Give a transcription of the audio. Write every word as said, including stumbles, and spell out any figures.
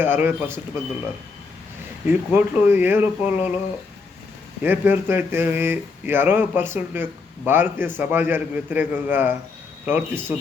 అరవై పర్సెంట్ మంది ఉన్నారు. ఈ కోట్లు ఏ రూపంలో ఏ పేరుతో అయితే ఈ అరవై పర్సెంట్ భారతీయ సమాజానికి వ్యతిరేకంగా ప్రవర్తిస్తూ.